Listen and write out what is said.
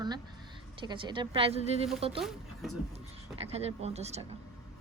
ঠিক আছে, এটার প্রাইস দিয়ে দিব কত? 1050 টাকা।